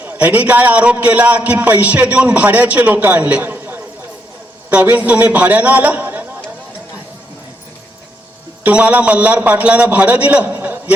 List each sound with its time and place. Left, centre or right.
0.0 s a man's voice: right
8.6 s a man's voice: centre